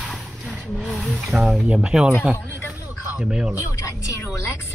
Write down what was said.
啊，也没有了，也没有了。右转进入 Lex。